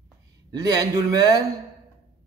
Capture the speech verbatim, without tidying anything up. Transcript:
اللي عنده المال.